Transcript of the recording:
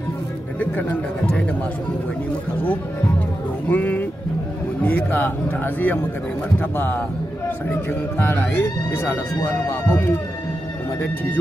Da dukkanin dagatai da masu unguwanni muka zo domin mu miƙa ta'aziyyarmu ga mai martaba Sarkin Ƙaraye bisa rasuwar babanmu kuma dattijo.